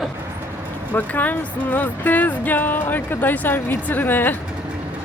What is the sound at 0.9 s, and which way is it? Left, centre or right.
Speech, left.